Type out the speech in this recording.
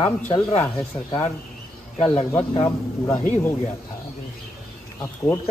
काम चल रहा है, सरकार का लगभग काम पूरा ही हो गया था। अब कोर्ट।